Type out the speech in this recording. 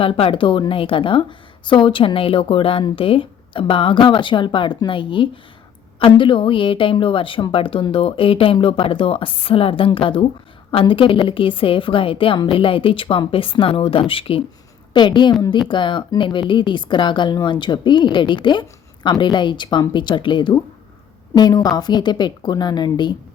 పడుతూ ఉన్నాయి కదా, సో చెన్నైలో కూడా అంతే బాగా వర్షాలు పడుతున్నాయి. అందులో ఏ టైంలో వర్షం పడుతుందో ఏ టైంలో పడదో అస్సలు అర్థం కాదు. అందుకే పిల్లలకి సేఫ్గా అయితే అంబ్రిల్లా అయితే ఇచ్చి పంపిస్తున్నాను ధనుష్కి. టెడ్డీ ఏముంది, ఇక నేను వెళ్ళి తీసుకురాగలను అని చెప్పి టెడ్డీకి అంబ్రిల్లా ఇచ్చి పంపించట్లేదు. నేను కాఫీ అయితే పెట్టుకున్నానండి.